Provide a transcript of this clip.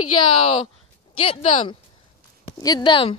You go. Get them. Get them.